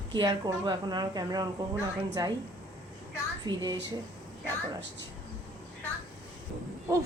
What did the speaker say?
কি আর করবো এখন, আর ক্যামেরা অন করবো না, এখন যাই, ফিরে এসে তারপর আসছি। ও।